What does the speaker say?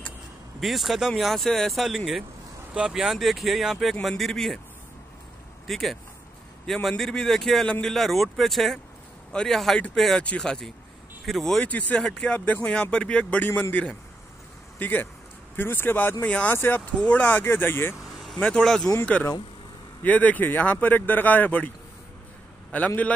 20 कदम यहाँ से ऐसा लेंगे तो आप यहाँ देखिए, यहाँ पे एक मंदिर भी है, ठीक है। ये मंदिर भी देखिए अल्हम्दुलिल्लाह रोड पे है और ये हाइट पे है अच्छी खासी। फिर वही चीज़ से हट के आप देखो यहाँ पर भी एक बड़ी मंदिर है, ठीक है। फिर उसके बाद में यहाँ से आप थोड़ा आगे जाइए, मैं थोड़ा जूम कर रहा हूँ, ये देखिए यहाँ पर एक दरगाह है बड़ी अल्हम्दुलिल्लाह।